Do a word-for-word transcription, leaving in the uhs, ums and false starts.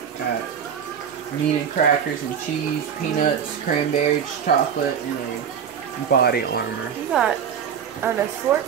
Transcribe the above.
Got meat and crackers and cheese, peanuts, cranberries, chocolate, and a body armor. You got an assortment.